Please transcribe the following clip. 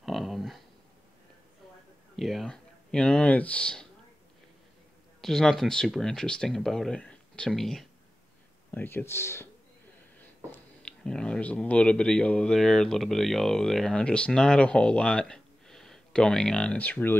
Yeah, you know, there's nothing super interesting about it to me. Like, it's, you know, there's a little bit of yellow there, a little bit of yellow there, just not a whole lot going on. It's really